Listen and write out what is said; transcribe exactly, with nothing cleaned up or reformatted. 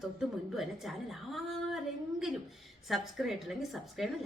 തൊട്ട് മുൻപ് തന്നെ ചാനൽ ആരെങ്കിലും സബ്സ്ക്രൈബ് ചെയ്തിട്ടില്ലെങ്കിൽ സബ്സ്ക്രൈബ് ചെയ്യണം.